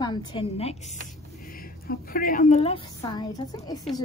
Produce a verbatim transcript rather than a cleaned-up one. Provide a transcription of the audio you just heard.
Plant in next. I'll put it on the left side. I think this is